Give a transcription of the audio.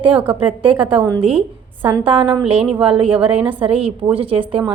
అయితే ఒక ప్రత్యేకత ఉంది. సంతానం లేని వాళ్ళు ఎవరైనా సరే ఈ పూజ చేస్తే.